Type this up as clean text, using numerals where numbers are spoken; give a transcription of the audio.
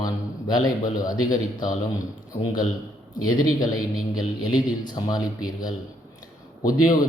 வேலைப்பளு அதிகரித்தாலும் உங்கள் எதிரிகளை நீங்கள் எளிதில் சமாளிப்பீர்கள். உத்தியோக.